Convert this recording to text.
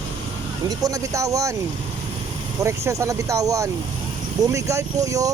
Hindi po nabitawan. Correction sa nabitawan. Bumigay po yung